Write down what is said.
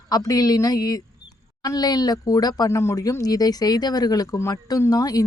அப்படி இல்லைன்னா ஆன்லைனில் கூட பண்ண முடியும். இதை செய்தவர்களுக்கு மட்டும்தான்.